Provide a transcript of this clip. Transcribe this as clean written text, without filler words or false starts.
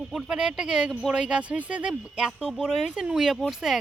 পুকুর পাড়ে একটা বড়ই গাছ হয়েছে, যে এত বড়ই হয়েছে নুয়ে পড়ছে।